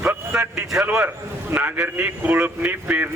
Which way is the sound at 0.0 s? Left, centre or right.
Right.